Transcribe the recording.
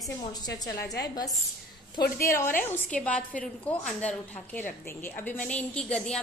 से मॉइस्चर चला जाए, बस थोड़ी देर और है, उसके बाद फिर उनको अंदर उठा के रख देंगे। अभी मैंने इनकी गद्दियाँ।